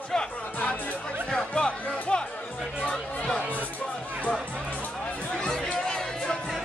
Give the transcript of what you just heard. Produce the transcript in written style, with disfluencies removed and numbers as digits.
What?